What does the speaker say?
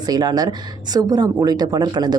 செயலாளர் சுப்புராம் உள்ளிட்ட பலர் கலந்து